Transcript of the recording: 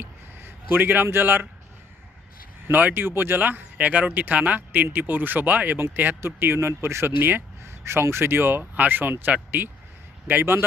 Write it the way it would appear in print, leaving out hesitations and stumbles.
কুড়িগ্রাম জেলার 9টি উপজেলা, 11টি থানা, 3টি পৌরসভা এবং 73টি ইউনিয়ন পরিষদ নিয়ে সংসদীয় আসন 4টি। গাইবান্ধা।